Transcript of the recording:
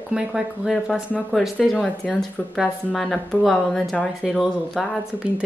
Como é que vai correr a próxima cor? Estejam atentos, porque para a semana provavelmente já vai sair o resultado. Se eu pintei.